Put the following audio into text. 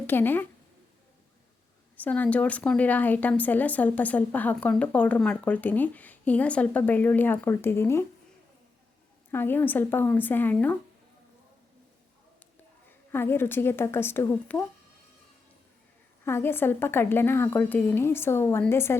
ಅದಕ್ಕೇ ಸೊ ನಾನು ಜೋಡಿಸ್ಕೊಂಡಿರೋ ಐಟಮ್ಸ್ ಎಲ್ಲ ಸ್ವಲ್ಪ ಸ್ವಲ್ಪ ಹಾಕ್ಕೊಂಡು ಪೌಡ್ರ್ ಮಾಡ್ಕೊಳ್ತೀನಿ. ಈಗ ಸ್ವಲ್ಪ ಬೆಳ್ಳುಳ್ಳಿ ಹಾಕ್ಕೊಳ್ತಿದ್ದೀನಿ, ಹಾಗೆ ಒಂದು ಸ್ವಲ್ಪ ಹುಣಸೆ ಹಣ್ಣು, ಹಾಗೆ ರುಚಿಗೆ ತಕ್ಕಷ್ಟು ಉಪ್ಪು, ಹಾಗೆ ಸ್ವಲ್ಪ ಕಡಲೆನ ಹಾಕ್ಕೊಳ್ತಿದ್ದೀನಿ. ಸೊ ಒಂದೇ ಸರಿ.